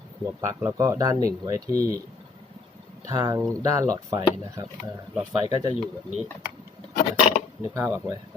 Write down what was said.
หัวปลั๊กแล้วก็ด้านหนึ่งไว้ที่ทางด้านหลอดไฟนะครับหลอดไฟก็จะอยู่แบบนี้ นะครับนึกภาพออกไหม?